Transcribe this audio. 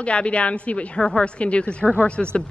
Gabby down and see what her horse can do, because her horse was the